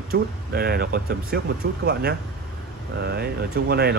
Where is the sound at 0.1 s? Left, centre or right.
Right.